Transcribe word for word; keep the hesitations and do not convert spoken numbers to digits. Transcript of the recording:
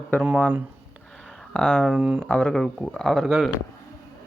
பெருமான் அவர்கள் அவர்கள்.